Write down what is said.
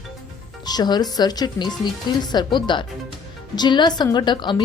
शहर सरचिटणीस निखिल सरपोतदार, जिल्हा संघटक अमित.